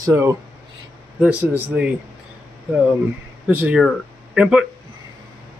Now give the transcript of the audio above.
So this is your input.